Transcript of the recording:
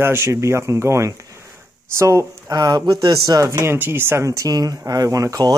That should be up and going. So with this VNT17, I want to call